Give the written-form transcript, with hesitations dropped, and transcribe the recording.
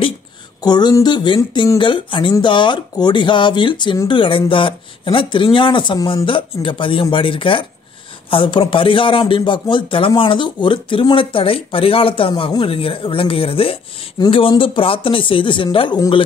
கொழுந்து வெண்திங்கள் அணிந்தார் கோடிகாவில் சென்று அடைந்தார் என திருஞான சம்பந்தர் இங்கே பதிகம் பாடியிருக்கார். அதுக்கப்புறம் பரிகாரம் அப்படின்னு பார்க்கும்போது தலமானது ஒரு திருமணத்தடை பரிகாரத்தலமாகவும் விளங்குகிறது. இங்கு வந்து பிரார்த்தனை செய்து சென்றால் உங்களுக்கு